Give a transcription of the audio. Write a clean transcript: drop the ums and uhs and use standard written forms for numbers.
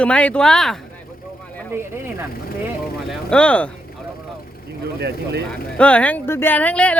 ไหมตัว มันเละได้นี่นั่นมันเละ โทรมาแล้ว เออ ยิ่งโดนแดดยิ่งเละ เออแห้งตึกแดดแห้งเละ